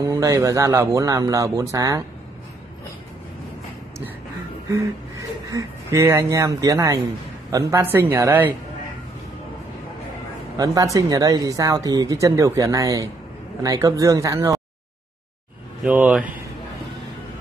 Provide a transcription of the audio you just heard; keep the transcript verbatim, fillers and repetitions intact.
Đây và ra L bốn làm L bốn sáng. Khi anh em tiến hành ấn phát sinh ở đây, ấn phát sinh ở đây thì sao, thì cái chân điều khiển này này cấp dương sẵn rồi. Rồi.